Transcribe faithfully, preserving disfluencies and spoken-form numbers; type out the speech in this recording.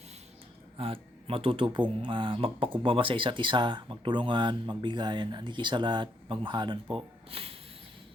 At matuto pong uh, magpakumbaba sa isa't isa, magtulungan, magbigayan, at sa lahat, magmahalan po.